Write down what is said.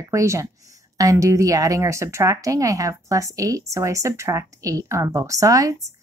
Equation. Undo the adding or subtracting. I have plus 8, so I subtract 8 on both sides.